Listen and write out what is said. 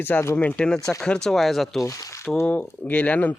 चा जो मेंटेनन्सचा खर्च वाया जातो तो गेल्यानंतर.